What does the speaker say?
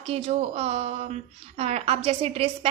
के जो आप जैसे ड्रेस।